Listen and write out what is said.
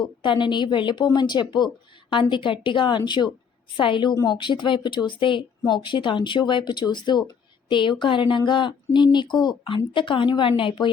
తనని వెళ్ళిపోమని చెప్పు అంది గట్టిగా అంశు. శైలు మోక్షిత్ వైపు చూస్తే మోక్షిత్ అంశు వైపు చూస్తూ, దేవ్ కారణంగా నేను నీకు అంత కానివాణ్ణి అయిపోయా.